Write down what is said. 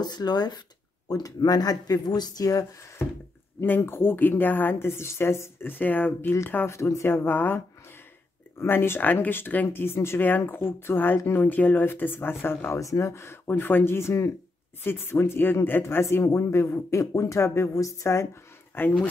Ausläuft und man hat bewusst hier einen Krug in der Hand. Das ist sehr, sehr bildhaft und sehr wahr. Man ist angestrengt, diesen schweren Krug zu halten und hier läuft das Wasser raus, ne? Und von diesem sitzt uns irgendetwas im Unterbewusstsein, ein